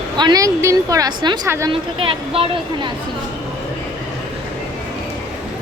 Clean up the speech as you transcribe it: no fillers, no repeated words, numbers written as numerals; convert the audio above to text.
অনেক দিন পর আসলাম, সাজানো থেকে একবারও এখানে আসিনি।